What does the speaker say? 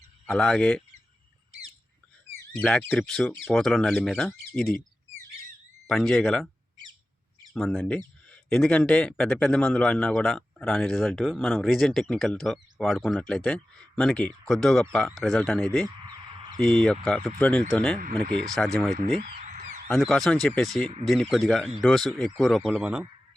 అలాగే black thrips, పూతల నల్లి మీద ఇది పనిచేయగల మందండి. ఎందుకంటే పెద్ద పెద్ద మందులు వాడినా కూడా రాని రిజల్ట్ మనం రీజన్ టెక్నికల్తో వాడుకున్నట్లయితే మనకి కొద్దో గొప్ప రిజల్ట్ అనేది ఈ యొక్క ఫిప్రోనిల్తోనే మనకి సాధ్యమవుతుంది. అందుకోసం అని చెప్పేసి దీన్ని కొద్దిగా డోసు ఎక్కువ రూపంలో మనం.